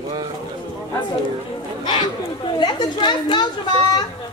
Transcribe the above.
Let the dress go, Jamal.